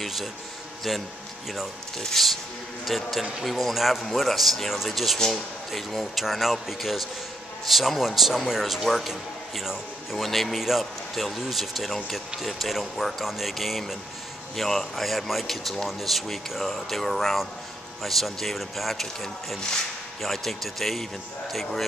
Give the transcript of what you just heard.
Use it, then, you know, then we won't have them with us. You know, they won't turn out because someone somewhere is working, you know, and when they meet up, they'll lose if they don't work on their game. And, you know, I had my kids along this week. They were around my son David and Patrick, and you know, I think that they were